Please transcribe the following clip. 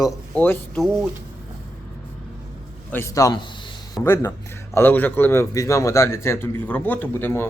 Ось тут. Ось там. Видно? Але вже коли ми візьмемо далі цей автомобіль в роботу, будемо.